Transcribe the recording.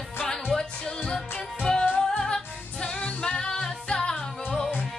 Find what you're looking for. Turn my sorrow.